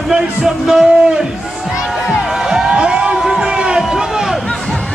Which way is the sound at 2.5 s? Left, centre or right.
Centre.